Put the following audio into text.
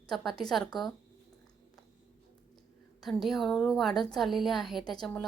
चपातीसारखं. थंडी हळूहळू वाढत चाललेली आहे, त्याच्यामुळं.